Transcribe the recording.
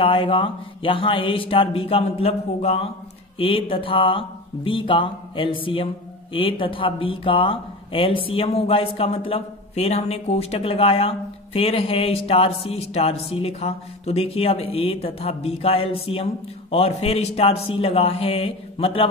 आएगा। यहाँ ए star B का मतलब होगा ए तथा बी का एलसीएम, ए तथा बी का एलसीएम होगा इसका मतलब। फिर हमने कोष्टक लगाया, फिर है star C, star C लिखा। तो देखिए अब ए तथा बी का एलसीएम और फिर स्टार सी लगा है, मतलब।